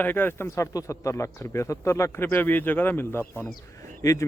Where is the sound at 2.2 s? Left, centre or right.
Left.